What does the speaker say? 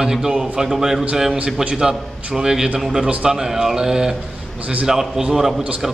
Někdo fakt dobré ruce, musí počítat člověk, že ten úder dostane, ale musí si dávat pozor a buď to.